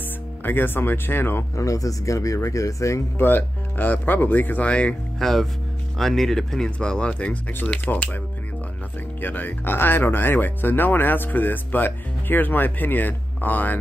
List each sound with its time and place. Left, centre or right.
0.4 s speech: left
1.6 s speech: left
3.2 s speech: left
5.2 s speech: centre; by 8.2 s left
9.2 s speech: left